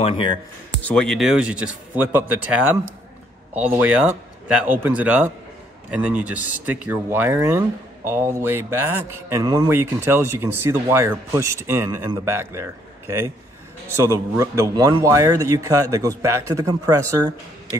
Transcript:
On here. So what you do is you just flip up the tab all the way up. That opens it up, and then you just stick your wire in all the way back. And one way you can tell is you can see the wire pushed in the back there, okay? So the one wire that you cut that goes back to the compressor, it